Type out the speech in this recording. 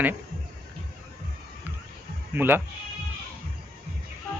মূলা।